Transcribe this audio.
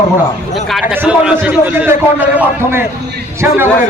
সুবর্ণ সুযোগ কিন্তু কর্নারের মাধ্যমে শ্যামনগরের।